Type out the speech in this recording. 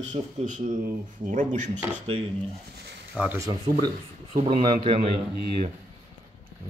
СФК в рабочем состоянии. А, то есть он с убранной антенной, да. И...